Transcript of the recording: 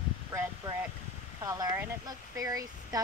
red brick color, and it looked very